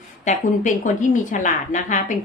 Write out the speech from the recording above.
แต่คุณเป็นคนที่มีฉลาดนะคะเป็น